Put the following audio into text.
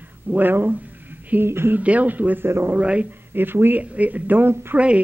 Well, he dealt with it all right. If we don't pray.